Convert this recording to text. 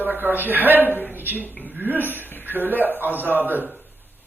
Karşı her gün için 100 köle azadı.